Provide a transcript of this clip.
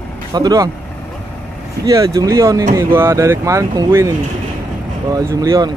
Satu doang. Iya, Zoomlion ini gua dari kemarin tungguin ini. Bawa Zoomlion.